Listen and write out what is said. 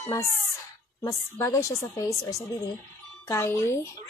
Mas bagay siya sa face or sa diri kay.